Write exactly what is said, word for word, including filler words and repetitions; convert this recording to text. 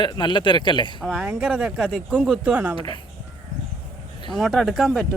നല്ല തിരക്കല്ലേ? ഭയങ്കര തിരക്കാ, തിക്കും കുത്തുമാണ് അവിടെ. അങ്ങോട്ട് അടുക്കാൻ പറ്റും.